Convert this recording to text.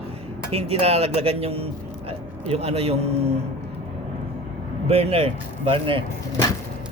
Hindi nalalaglagan yung burner.